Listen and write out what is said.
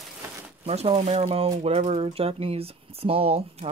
Marshmallow Marimo, whatever, Japanese, small.